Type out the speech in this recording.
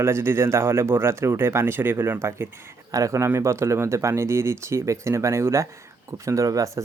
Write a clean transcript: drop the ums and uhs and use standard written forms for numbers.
যদি দেন তাহলে ভোর রাত্রে উঠে পানি সরিয়ে ফেলবেন পাখির। আর এখন আমি বোতলের মধ্যে পানি দিয়ে দিচ্ছি, ভ্যাকসিনের পানিগুলা খুব সুন্দরভাবে আস্তে।